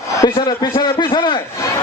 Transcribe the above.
পিছনে পিছনে পিছনে।